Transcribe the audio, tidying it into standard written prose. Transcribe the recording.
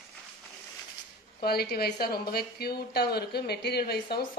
Quality வைஸாக ரொம்பவே க்யூட்டாகவும் இருக்குது. மெட்டீரியல் வைஸாகவும்.